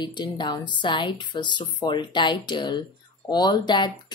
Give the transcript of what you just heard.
Written down side, first of all, title, All That.